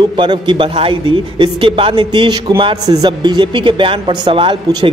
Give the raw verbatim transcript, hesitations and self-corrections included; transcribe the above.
पर्व की बधाई दी। इसके बाद नीतीश कुमार से जब बीजेपी के बयान पर सवाल पूछे।